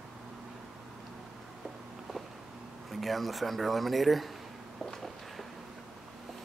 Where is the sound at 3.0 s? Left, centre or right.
Centre.